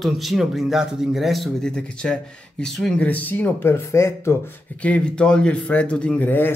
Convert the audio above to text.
Portoncino blindato d'ingresso, vedete che c'è il suo ingressino perfetto che vi toglie il freddo d'ingresso.